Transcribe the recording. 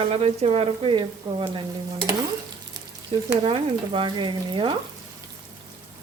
Colour వచ్చే వరకు వేపుకోవాలండి మనం. చూసారా ఎంత బాగా వేగినాయో.